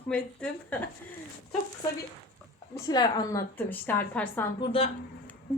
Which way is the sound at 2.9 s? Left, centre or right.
Centre.